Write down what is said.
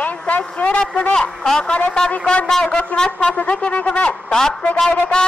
現在9ラップ目、ここで飛び込んだ、動きました鈴木めぐみ、トップが入れ替わ。